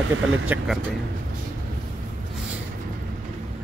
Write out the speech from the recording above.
के पहले चेक करते हैं।